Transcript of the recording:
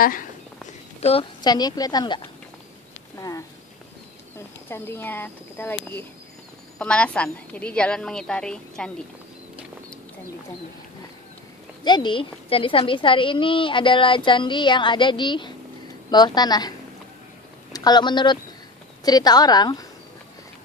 Tuh candinya kelihatan nggak? Nah, candinya tuh kita lagi pemanasan. Jadi jalan mengitari candi. Candi-candi. Nah, jadi Candi Sambisari ini adalah candi yang ada di bawah tanah. Kalau menurut cerita orang,